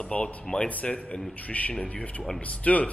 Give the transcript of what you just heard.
About mindset and nutrition, and you have to understand.